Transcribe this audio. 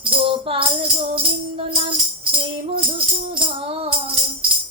গোপাল গোবিন্দ নাম শ্রী মধুসূদন।